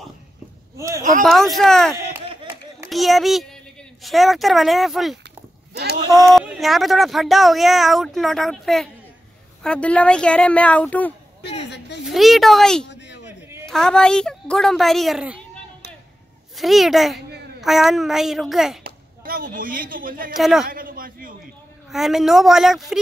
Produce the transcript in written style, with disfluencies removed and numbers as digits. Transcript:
और बाउंसर ये अभी शोएब अख्तर बने हैं फुल। ओ यहाँ पे थोड़ा फड्डा हो गया है out not out पे, और अब्दुल्ला भाई कह रहे हैं मैं आउट हूँ। फ्री हिट हो गई। हाँ भाई गुड अंपायरिंग कर रहे हैं, फ्री हिट है। अयान भाई रुक गए, चलो अयान में नो बॉल है, फ्री।